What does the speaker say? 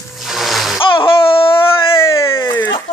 โอ้โหย